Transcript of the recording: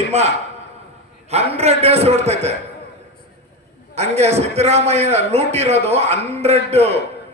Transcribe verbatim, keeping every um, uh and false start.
Cinema hundred days ಓಡ್ತೈತೆ. ಹಂಗೆ Siddaramaiah ಲೂಟಿರೋದು hundred.